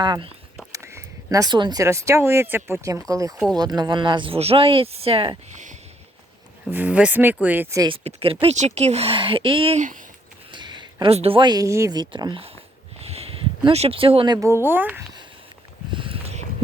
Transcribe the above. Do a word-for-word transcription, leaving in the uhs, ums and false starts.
На сонці розтягується, потім, коли холодно, вона звужається, висмикується із-під кирпичиків і роздуває її вітром. Ну, щоб цього не було,